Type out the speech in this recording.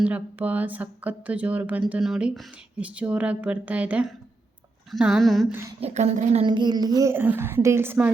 ಅಪ್ಪ ಸಖತ್ತು ಜೋರು ಬಂತು ನೋಡಿ, ಎಷ್ಟು ಜೋರಾಗಿ ಬರ್ತಾಯಿದೆ. ನಾನು ಯಾಕಂದರೆ ನನಗೆ ಇಲ್ಲಿ ರೀಲ್ಸ್.